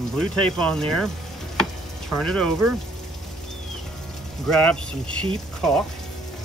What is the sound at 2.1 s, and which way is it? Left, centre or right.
Speech, centre.